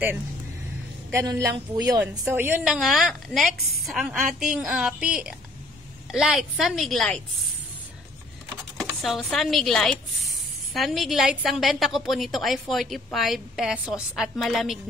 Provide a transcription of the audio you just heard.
Ganun lang po yun. So, yun na nga. Next, ang ating light, San Mig Lights. So, San Mig Lights. San Mig Lights, ang benta ko po nito ay 45 pesos at malamig.